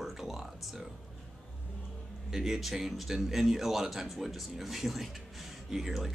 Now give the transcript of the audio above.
Work a lot, so it changed, and a lot of times would just, you know, be like, you hear like